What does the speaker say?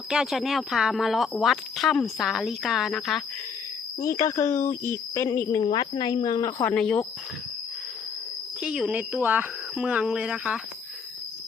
แก้วชาแนลพามาเลาะวัดถ้ำสาลิกานะคะ นี่ก็คือเป็นอีกหนึ่งวัดในเมืองนครนายก ที่อยู่ในตัวเมืองเลยนะคะ